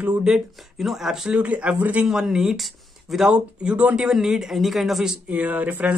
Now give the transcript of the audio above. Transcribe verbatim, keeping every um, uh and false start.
Included, you know, absolutely everything one needs. Without, you don't even need any kind of uh, reference.